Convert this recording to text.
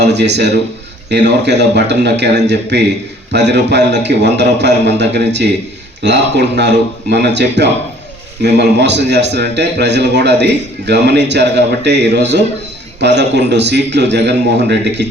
చేశారు. నేను ఎవరికేదో బటన్ నొక్కానని చెప్పి 10 రూపాయలు నొక్కి 100 రూపాయలు మన దగ్గర నుంచి లాక్కుంటున్నారు. మనం చెప్పాం మిమ్మల్ని మోసం చేస్తారంటే ప్రజలు కూడా అది గమనించారు. కాబట్టి ఈరోజు 11 సీట్లు జగన్మోహన్ రెడ్డికి.